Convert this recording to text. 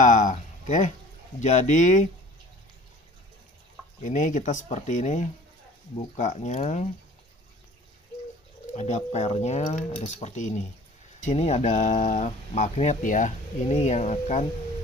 Oke, jadi ini kita seperti ini bukanya, ada pernya, ada seperti ini. Sini ada magnet ya, ini yang akan